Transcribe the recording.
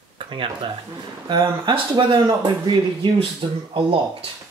Coming out there. As to whether or not they've really used them a lot,